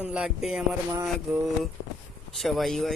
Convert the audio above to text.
লাগবে আমার মা গো। সবাই।